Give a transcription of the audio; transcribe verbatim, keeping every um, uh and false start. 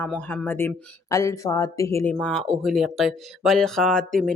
മുഹമ്മദിൻ അൽ ഫാത്തിഹി ലിമാ ഉഗ്ലിഖ വൽ ഖാതിമി.